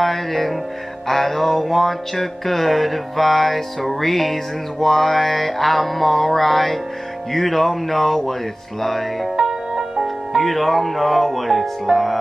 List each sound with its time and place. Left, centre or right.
0.0 s music: centre
9.4 s music: centre
10.0 s speech: centre
11.8 s music: centre